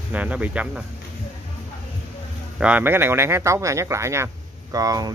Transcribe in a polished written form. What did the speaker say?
Nè nó bị chấm nè. Rồi mấy cái này còn đang hát tốt nha, nhắc lại nha. Còn.